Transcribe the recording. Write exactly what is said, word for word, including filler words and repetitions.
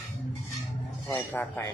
ห้อยขาไก่